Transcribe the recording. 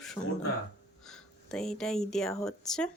সুন্দর। তো এইটাই দেওয়া হচ্ছে।